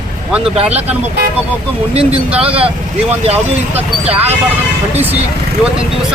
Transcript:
ಒಂದು ಬ್ಯಾಡ್ಲಕ್ ಅನ್ಬೇಕು. ಮುಂದಿನ ದಿನದೊಳಗೆ ಈ ಒಂದು ಯಾವುದೂ ಇಂಥ ಕೃತ್ಯ ಆಗಬಾರ್ದು ಅಂತ ಖಂಡಿಸಿ ಇವತ್ತಿನ ದಿವಸ.